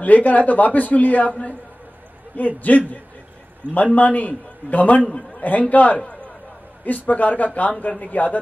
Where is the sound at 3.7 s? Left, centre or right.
Left.